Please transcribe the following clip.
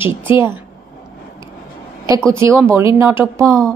Tsim txiaj. Es kuv txiv ua npaum li no rau pog.